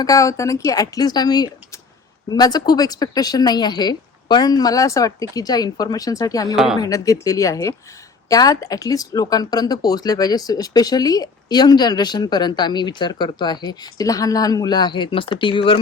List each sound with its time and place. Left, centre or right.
0.0 s speech: centre